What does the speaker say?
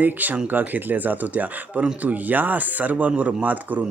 अनेक शंका घेतल्या जात होत्या, परंतु या सर्वांवर मात करून.